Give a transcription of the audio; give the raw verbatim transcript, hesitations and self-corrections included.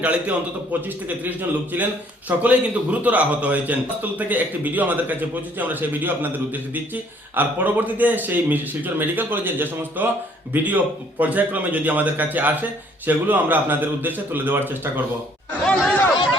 গাড়িতে অন্তত পঁচিশ থেকে ত্রিশ জন লোক ছিলেন, সকলেই কিন্তু গুরুতর আহত হয়েছেন। স্থল থেকে একটি ভিডিও আমাদের কাছে পৌঁছেছে, আমরা সেই ভিডিও আপনাদের উদ্দেশ্যে দিচ্ছি। আর পরবর্তীতে সেই মি- শিলচর মেডিকেল কলেজের যে সমস্ত ভিডিও পর্যায়ক্রমে যদি আমাদের কাছে আসে, সেগুলো আমরা আপনাদের উদ্দেশ্যে তুলে দেওয়ার চেষ্টা করব।